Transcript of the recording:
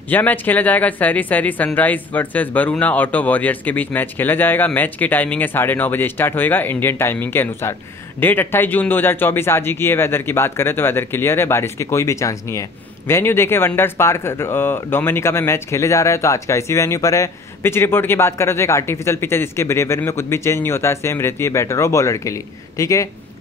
यह मैच खेला जाएगा Seri Seri Sunrise versus Baruna Auto Warriors के बीच मैच खेला जाएगा। मैच की टाइमिंग है 9:30 बजे स्टार्ट होएगा इंडियन टाइमिंग के अनुसार। डेट 28 जून 2024 आज ही की है। वेदर की बात करें तो वेदर क्लियर है, बारिश के कोई भी चांस नहीं है। वेन्यू देखे वंडर्स पार्क डोमिनिका में मैच खेले जा रहा है, तो आज का इसी वेन्यू पर है। पिच रिपोर्ट की बात करें तो एक आर्टिफिशियल पिच है जिसके बिहेवियर में कुछ भी चेंज नहीं होता है, सेम रहती है बैटर और बॉलर के लिए, ठीक है।